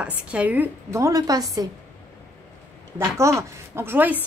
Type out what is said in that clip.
Ce qu'il y a eu dans le passé. D'accord? Donc, je vois ici